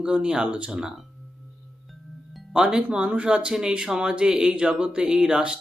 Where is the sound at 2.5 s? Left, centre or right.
Centre.